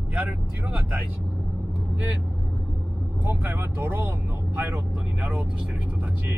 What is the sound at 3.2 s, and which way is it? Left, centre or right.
Speech, right.